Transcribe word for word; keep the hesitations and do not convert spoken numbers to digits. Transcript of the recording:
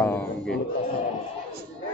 Nggih.